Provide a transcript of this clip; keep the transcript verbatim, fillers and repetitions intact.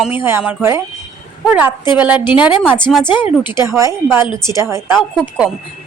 কমই হয় আমার ঘরে। ও রাত্রিবেলার ডিনারে মাঝে মাঝে রুটিটা হয় বা লুচিটা হয়, তাও খুব কম।